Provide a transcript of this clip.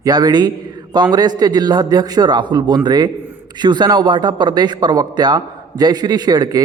यावेळी काँग्रेसचे जिल्हाध्यक्ष राहुल बोंद्रे, शिवसेना उबाठा प्रदेश प्रवक्त्या जयश्री शेळके.